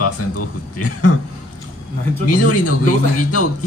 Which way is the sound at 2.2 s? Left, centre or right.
Left.